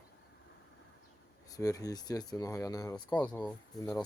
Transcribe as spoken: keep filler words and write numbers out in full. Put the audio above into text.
Сверхъестественного я не розказував і не.